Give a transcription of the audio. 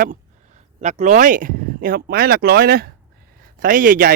หลักร้อยนี่ครับไม้หลักร้อยนะ ไซส์ใหญ่ๆ